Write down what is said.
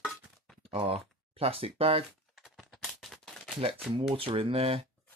our plastic bag, collect some water in there.